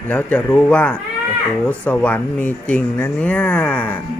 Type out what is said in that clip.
แล้วจะรู้ว่า โอ้โห สวรรค์มีจริงนะเนี่ย